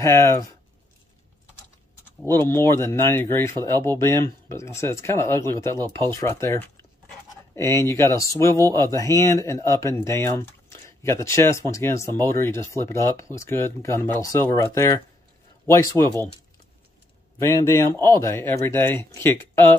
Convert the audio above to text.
Have a little more than 90 degrees for the elbow bend, but like I said, it's kind of ugly with that little post right there. And you got a swivel of the hand and up and down. You got the chest. Once again, it's the motor. You just flip it up. Looks good. Gunmetal silver right there. Waist swivel. Van Damme all day, every day. Kick up.